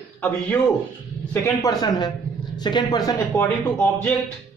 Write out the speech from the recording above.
अब you second person है, second person according to object.